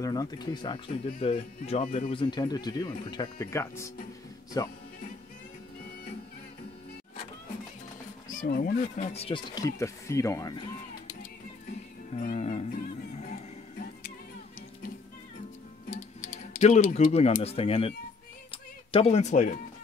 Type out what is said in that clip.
Whether or not the case actually did the job that it was intended to do and protect the guts. So I wonder if that's just to keep the feet on. Did a little Googling on this thing, and it double insulated.